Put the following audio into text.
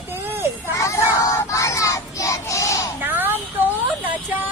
నాంతో నచ.